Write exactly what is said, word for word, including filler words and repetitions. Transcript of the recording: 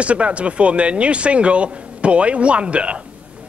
Just about to perform their new single, Boy Wonder.